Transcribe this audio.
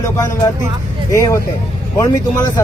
लोकांवरती हे होते. म्हणून मी तुम्हाला.